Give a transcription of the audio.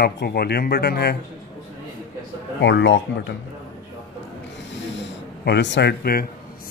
आपको volume button है और लॉक बटन, और इस साइड पे।